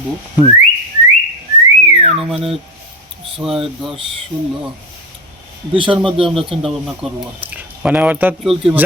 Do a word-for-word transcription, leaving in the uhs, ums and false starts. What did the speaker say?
হুম। এই আনুমানিক ছয় দশ ষোলো বিশের মধ্যে আমরা চিন্তা ভাবনা করবো। মানে অর্থাৎ চলতি মাসে।